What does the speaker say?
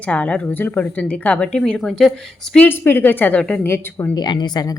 చాలా రోజులు పడుతుంది. కాబట్టి మీరు కొంచెం స్పీడ్గా చదవటం నేర్చుకోండి అనేసి అనగా.